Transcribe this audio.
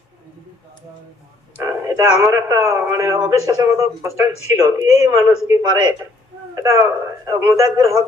এটা আমার একটা মানে অবিশ্বাসের মতো ফার্স্ট টাইম ছিল, এই মানুষ কি পারে। এটা মুদাব্বির হক।